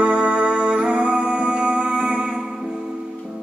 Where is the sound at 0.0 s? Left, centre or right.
Right.